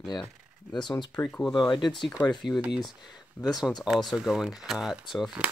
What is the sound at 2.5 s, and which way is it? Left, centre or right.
Speech, left.